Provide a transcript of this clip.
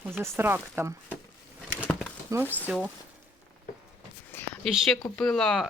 З екстрактом. Ну, все. І ще купила.